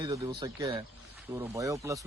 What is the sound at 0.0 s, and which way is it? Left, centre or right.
Speech, centre.